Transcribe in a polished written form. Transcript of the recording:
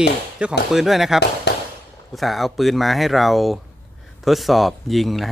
เจ้าของปืนด้วยนะครับ อุตส่าห์เอาปืนมาให้เรา ทดสอบยิงนะฮะ